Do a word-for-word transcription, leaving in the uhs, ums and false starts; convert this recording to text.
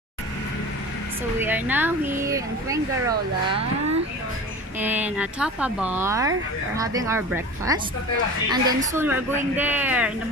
So we are now here in Fuengirola in a Tapa bar. We're having our breakfast. And then soon we're going there in the